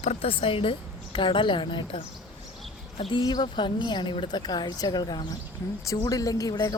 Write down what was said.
അപ്പുറത്തെ സൈഡ് കടലാണ് കേട്ടോ. അതീവ ഭംഗിയാണ് ഇവിടുത്തെ കാഴ്ചകൾ കാണാൻ. ചൂടില്ലെങ്കിൽ ഇവിടെയൊക്കെ.